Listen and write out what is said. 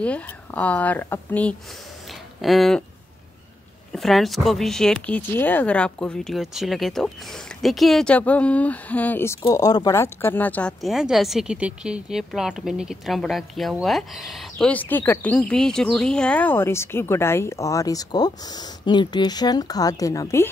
और अपनी फ्रेंड्स को भी शेयर कीजिए अगर आपको वीडियो अच्छी लगे तो। देखिए जब हम इसको और बड़ा करना चाहते हैं, जैसे कि देखिए ये प्लांट मैंने कितना बड़ा किया हुआ है, तो इसकी कटिंग भी ज़रूरी है और इसकी गुडाई और इसको न्यूट्रिशन खाद देना भी।